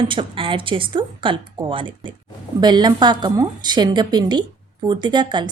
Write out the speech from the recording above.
కొంచెం యాడ్ చేస్తూ కలుపుకోవాలి. బెల్లం పాకము శనగపిండి పూర్తిగా కలిసి.